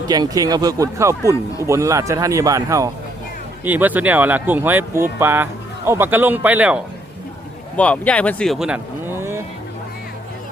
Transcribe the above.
แกงเค็งอำเภอกุดข้าวปุ้นอุบลราชธานีบ้านเฮา นี่เบิดสุดแนวล่ะกุ้งหอยปูปลาเอาบักกะลงไปแล้ว บ่ย่ายเพิ่นซื้อผู้นั้น